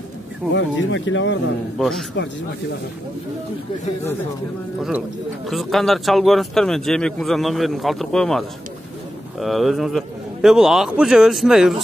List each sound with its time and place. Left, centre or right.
0.6 s speech: left
1.8 s a man's voice: centre
5.5 s a man's voice: centre